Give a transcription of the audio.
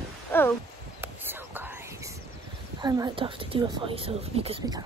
Oh. So guys, I might have to do a voiceover because we can't.